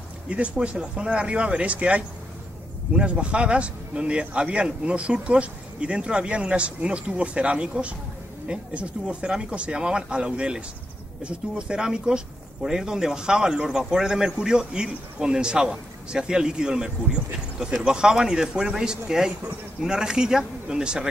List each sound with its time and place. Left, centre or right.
0.6 s a man's voice: centre